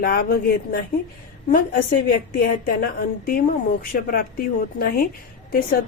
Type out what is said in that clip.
लाभ घेत नाही, मग असे व्यक्ती आहेत त्यांना अंतिम मोक्षप्राप्ती होत नाही. ते.